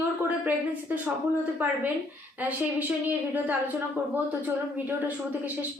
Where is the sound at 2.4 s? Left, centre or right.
Right.